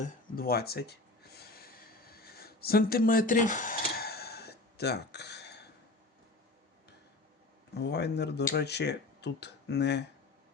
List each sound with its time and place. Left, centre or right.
0.3 s speech: left
1.4 s a sound: left
7.7 s speech: left